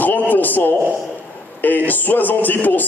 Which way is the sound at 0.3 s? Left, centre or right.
Left.